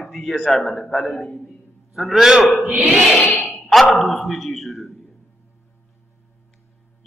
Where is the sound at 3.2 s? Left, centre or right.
Left.